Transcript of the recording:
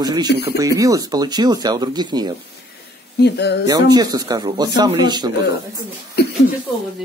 Жилищенко появилась, получилось, а у других нет. Нет, я вам честно скажу, вот сам лично буду.